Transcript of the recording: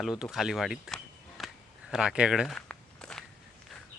आलो होतो खाली वाडीत राख्याकडं.